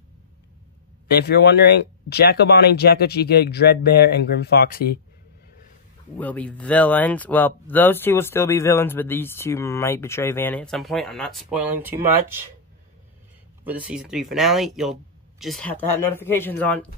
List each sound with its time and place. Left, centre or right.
1.0 s speech: left
6.1 s speech: centre
13.7 s speech: centre